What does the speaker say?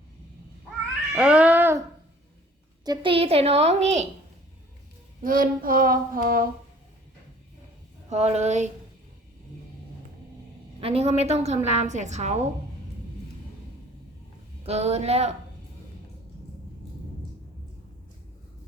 เออ จะตีแต่น้องนี่ เงินพอ พอ พอเลย อันนี้ก็ไม่ต้องคำรามใส่เขา เกินแล้ว